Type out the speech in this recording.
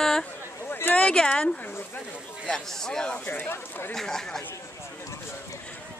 Do it again. Yes, yeah, that was me.